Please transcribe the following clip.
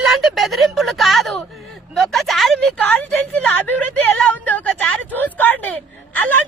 ఇలాంటి బెదిరింపులు కాదు. ఒక్కసారి మీ కాన్స్టిట్యున్సీలో అభివృద్ధి ఎలా ఉందో ఒకసారి చూసుకోండి. అలాంటి.